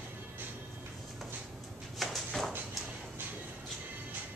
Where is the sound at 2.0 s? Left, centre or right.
Centre.